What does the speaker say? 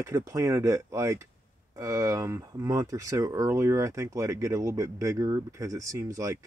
I could have planted it like a month or so earlier, I think, let it get a little bit bigger, because it seems like